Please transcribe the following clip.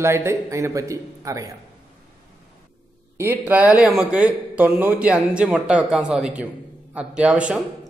ആയിട്ട് അതിനെപ്പറ്റി അറിയാം. ഈ ട്രയൽ നമുക്ക് 95 മുട്ട വെക്കാൻ സാധിക്കും. അത്യാവശ്യം.